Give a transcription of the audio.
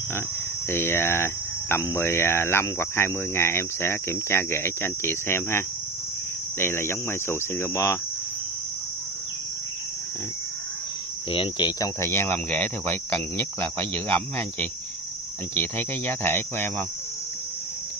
Đó. Thì tầm 15 hoặc 20 ngày em sẽ kiểm tra rễ cho anh chị xem ha. Đây là giống mai xù Singapore. Đó. Thì anh chị trong thời gian làm rễ thì phải cần nhất là phải giữ ẩm ha anh chị. Anh chị thấy cái giá thể của em không?